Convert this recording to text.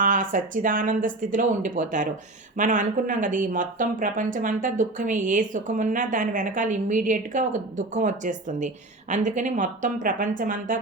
సచ్చిదానంద స్థితిలో ఉండిపోతారు. మనం అనుకున్నాం కదా, ఈ మొత్తం ప్రపంచం అంతా దుఃఖమే, ఏ సుఖమున్నా దాని వెనకాల ఇమ్మీడియట్గా ఒక దుఃఖం వచ్చేస్తుంది. అందుకని మొత్తం ప్రపంచమంతా.